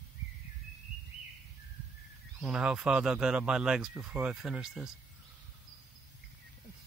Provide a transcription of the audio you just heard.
I wonder how far they'll get up my legs before I finish this.